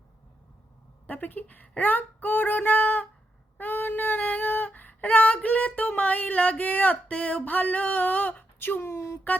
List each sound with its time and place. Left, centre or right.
1.0 s speech: left
3.6 s female singing: left
7.1 s speech: left
8.8 s speech: left